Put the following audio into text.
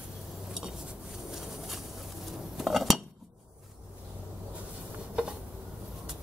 (no speech)